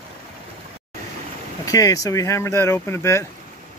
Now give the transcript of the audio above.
Okay, so we hammered that open a bit.